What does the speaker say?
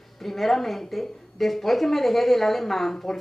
Primeramente, después que me dejé del alemán,